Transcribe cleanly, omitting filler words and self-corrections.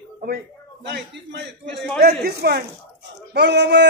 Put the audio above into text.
30 मन. बाळू मामा.